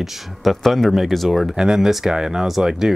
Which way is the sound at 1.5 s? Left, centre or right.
Centre.